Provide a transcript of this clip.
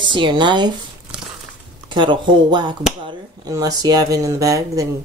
See your knife, cut a whole whack of butter, unless you have it in the bag, then